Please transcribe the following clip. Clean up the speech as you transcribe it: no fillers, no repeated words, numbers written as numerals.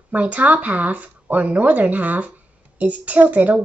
My top half, or northern half, is tilted.